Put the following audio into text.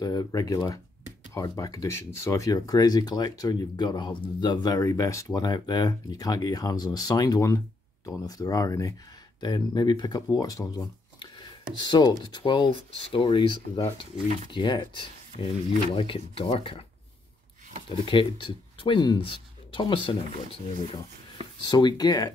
the regular hardback edition. So if you're a crazy collector and you've got to have the very best one out there and you can't get your hands on a signed one, don't know if there are any, then maybe pick up the Waterstones one. So the 12 stories that we get in You Like It Darker, dedicated to twins, Thomas and Edward. Here we go. So we get